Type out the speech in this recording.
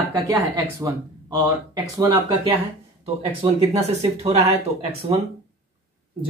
आपका क्या है x1, और x1 आपका क्या है, तो x1 कितना से शिफ्ट हो रहा है, तो x1।